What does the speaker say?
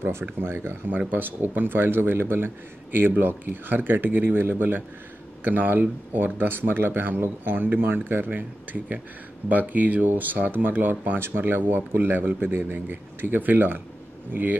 Profit कमाएगा। हमारे पास open files available हैं, ए ब्लॉक की हर कैटेगरी अवेलेबल है। कनाल और 10 मरला पे हम लोग ऑन डिमांड कर रहे हैं, ठीक है। बाकी जो 7 मरला और 5 मरला है वो आपको लेवल पे दे देंगे, ठीक है। फ़िलहाल ये।